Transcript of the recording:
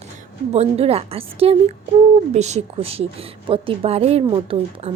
বন্ধুরা, আজকে আমি খুব বেশি খুশি। প্রতিবারের মতোই।